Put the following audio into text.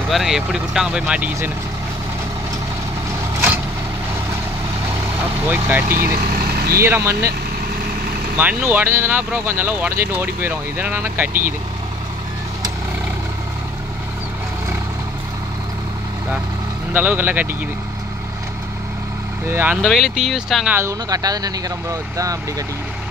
பாருங்க எப்படி குட்டாங்க போய் மாட்டிக்கிச்சுன்னு. போய் கட்டிக்குது. ஈர மண். மண் உடஞ்சதுன்னா அப்புறம் கொஞ்சம் எல்லாம் உடஞ்சிட்டு ஓடி போயிடும். இது என்னன்னா கட்டிக்குது. இந்த அளவுக்கெல்லாம் கட்டிக்குது. அந்த வகையில் தீ வச்சிட்டாங்க, அது ஒன்றும் கட்டாதுன்னு நினைக்கிறேன் ப்ரோ. இதுதான் அப்படி கட்டிக்குது.